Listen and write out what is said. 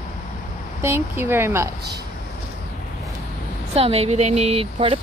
Thank you very much. So maybe they need porta